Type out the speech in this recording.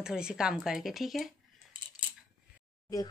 थोड़ी सी काम करके, ठीक है। देखो।